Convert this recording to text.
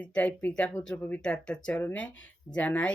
তাই পিতা পুত্র পবিত্র আত্মার চরণে জানাই।